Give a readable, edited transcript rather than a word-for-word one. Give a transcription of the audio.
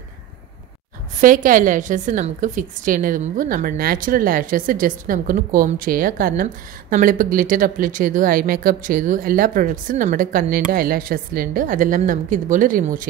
Fake I lashes നമുക്ക് fix ചെയ്യുന്നതിന് മുമ്പ് നമ്മൾ natural lashes just നമുക്കൊന്ന് കോം ചെയ്യുക. കാരണം നമ്മളിപ്പോൾ ഗ്ലിറ്റർ അപ്ലൈ ചെയ്തു, I makeup ചെയ്തു, എല്ലാ പ്രൊഡക്ട്സും നമ്മുടെ കണ്ണിന്റെ ഐ ലാഷസിലുണ്ട്. അതെല്ലാം നമുക്ക് ഇതുപോലെ റിമൂവ് ചെയ്യാം.